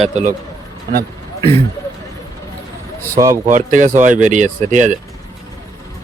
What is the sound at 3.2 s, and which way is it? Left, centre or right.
Speech, centre.